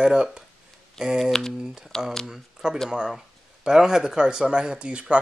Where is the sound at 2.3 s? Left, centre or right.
Centre.